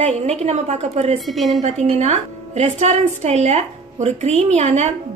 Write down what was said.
இன்னைக்கு நம்ம பார்க்க போகிற ரெசிபி என்னன்னு பார்த்தீங்கன்னா, ரெஸ்டாரண்ட் ஸ்டைலில் ஒரு க்ரீமியான